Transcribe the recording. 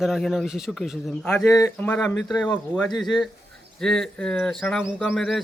રાખી એના વિશે શું કહેશો તમે? આજે અમારા મિત્ર એવા ભુવાજી છે જે સણા મુકામે રહે.